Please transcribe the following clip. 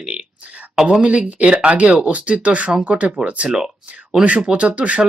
আওয়ামী লীগ এর আগেও অস্তিত্ব সংকটে পড়েছিল। 1975 সালে।